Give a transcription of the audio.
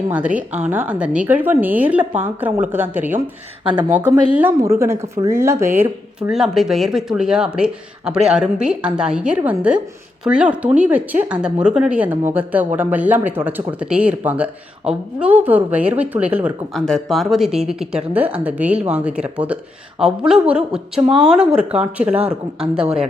மாதிரி. ஆனால் அந்த நிகழ்வை நேரில் பார்க்குறவங்களுக்கு தான் தெரியும். அந்த முகமெல்லாம் முருகனுக்கு ஃபுல்லாக அப்படியே வியர்வை துளியாக அப்படியே அப்படியே அரும்பி அந்த ஐயர் வந்து ஃபுல்லாக ஒரு துணி வச்சு அந்த முருகனுடைய அந்த முகத்தை உடம்பெல்லாம் அப்படி தொடச்சி கொடுத்துட்டே இருப்பாங்க. அவ்வளோ ஒரு வியர்வை துளிகள் இருக்கும் அந்த பார்வதி தேவி கிட்டேருந்து அந்த வேல் வாங்குகிற போது. அவ்வளோ ஒரு உச்சமான ஒரு காட்சிகளாக இருக்கும் அந்த ஒரு.